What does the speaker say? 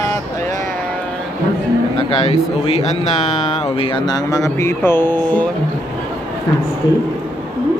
Ayan. Ayan na guys, uwian na. Uwian na ang mga people. Fasting.